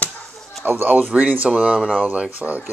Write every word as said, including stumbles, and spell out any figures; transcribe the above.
I was, I was reading some of them and I was like, fuck.